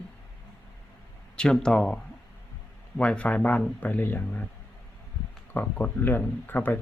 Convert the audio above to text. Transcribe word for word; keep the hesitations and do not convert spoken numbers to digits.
เชื่อมต่อ Wi-Fi บ้านไปหรือยังนะครับ ก็กดเลื่อนเข้าไป